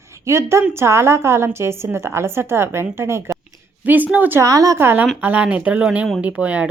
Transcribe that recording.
యుద్ధం చాలా కాలం చేసిన అలసట వెంటనే విష్ణువు చాలా కాలం అలా నిద్రలోనే ఉండిపోయాడు.